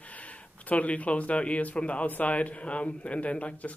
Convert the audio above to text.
Totally closed our ears from the outside, and then like just